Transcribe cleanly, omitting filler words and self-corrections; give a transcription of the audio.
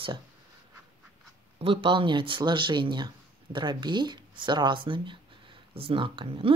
Выполнять сложение дробей с разными знаками. Ну,